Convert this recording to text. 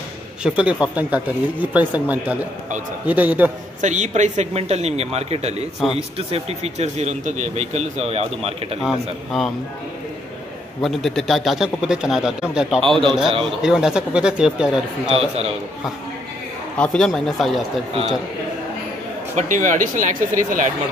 ಸ್ವಿಫ್ಟಲ್ಲಿ first time ಕಾಣ್ತಾರೆ ಈ price ಸೆಗ್ಮೆಂಟಲ್ಲಿ. ಹೌದು ಸರ್. ಇದು ಸರ್, ಈ ಪ್ರೈಸ್ ಸೆಗ್ಮೆಂಟಲ್ಲಿ ನಿಮಗೆ ಮಾರ್ಕೆಟಲ್ಲಿ ಸೊ ಇಷ್ಟು ಸೇಫ್ಟಿ ಫೀಚರ್ಸ್ ಇರುವಂಥದ್ದು ವೆಹಿಕಲ್ ಯಾವುದು ಮಾರ್ಕೆಟಲ್ಲಿ ಇಲ್ಲ ಸರ್. ಹಾಂ, ಒಂದು ಡ್ಯಾಶ್ ಕೊಟ್ಟಿದ್ದೆ ಚೆನ್ನಾಗಿರೋದು ಟಾಪ್. ಹೌದು ಸರ್, ಹೌದು. ಇದು ಒಂದು ಡ್ಯಾಶ್ ಕೊಟ್ಟಿದ್ದೆ ಸೇಫ್ಟಿ ಆಗಿರೋದು ಫೀಚರ್. ಹೌದು ಸರ್, ಹೌದು. ಹಾಂ, ಆ ಫೀಚರ್ ಮೈನಸ್ ಆಗಿ ಅಷ್ಟೇ ಫೀಚರ್. ಬಟ್ ನೀವು ಅಡಿಷನಲ್ ಆಕ್ಸೆಸರೀಸ್ ಎಲ್ಲ ಆ್ಯಡ್.